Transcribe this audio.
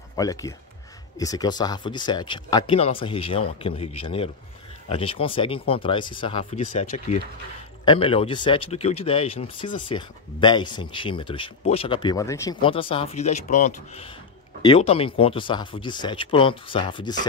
Olha aqui. Esse aqui é o sarrafo de 7. Aqui na nossa região, aqui no Rio de Janeiro, a gente consegue encontrar esse sarrafo de 7 aqui. É melhor o de 7 do que o de 10. Não precisa ser 10 centímetros. Poxa, HP, mas a gente encontra sarrafo de 10 pronto. Eu também encontro o sarrafo de 7 pronto. Sarrafo de 7.